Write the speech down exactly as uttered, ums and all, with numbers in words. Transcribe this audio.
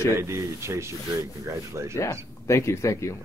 Good idea. You chased your dream. Congratulations. Yeah. Thank you. Thank you.